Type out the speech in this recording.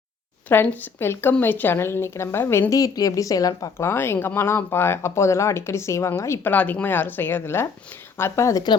Friends, welcome my channel. இன்றைக்கி நம்ம வெந்தய இட்லி எப்படி செய்யலாம்னு பார்க்கலாம். எங்கள் அம்மாலாம் அப்போதெல்லாம் அடிக்கடி செய்வாங்க. இப்போல்லாம் அதிகமாக யாரும் செய்கிறதில்ல. அப்போ அதுக்கு.